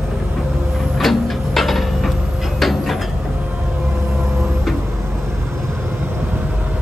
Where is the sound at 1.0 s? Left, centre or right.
Centre.